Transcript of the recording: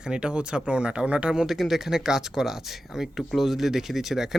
এটা হচ্ছে আপনার ওড়নাটা। ওড়নাটার মধ্যে কিন্তু এখানে কাজ করা আছে। আমি একটু ক্লোজলি দেখিয়ে দিচ্ছি, দেখেন।